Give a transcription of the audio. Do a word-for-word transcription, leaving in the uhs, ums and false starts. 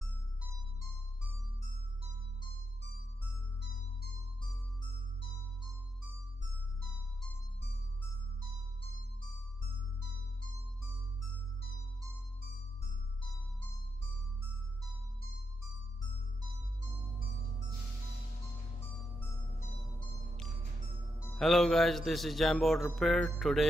Hello guys, this is Jambot Repair. Today